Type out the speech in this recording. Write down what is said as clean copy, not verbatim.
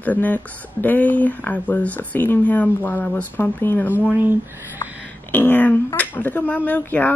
The next day, I was feeding him while I was pumping in the morning, and look at my milk, y'all.